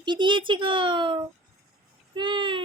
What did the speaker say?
দিয়েছি গো। হুম।